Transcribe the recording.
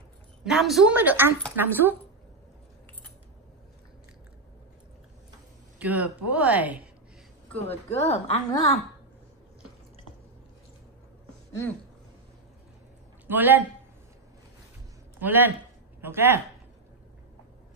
Nằm xuống mới được ăn, nằm xuống. Good boy. Good girl. Ăn nữa không? Ừ. Ngồi lên. Ngồi lên. Ok.